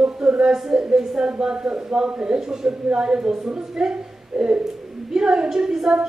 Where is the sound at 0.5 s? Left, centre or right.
Centre.